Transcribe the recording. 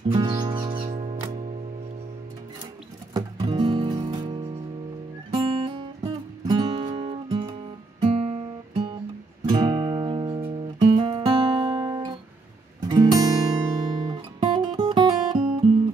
(no speech)